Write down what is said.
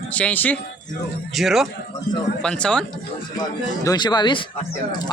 86055222.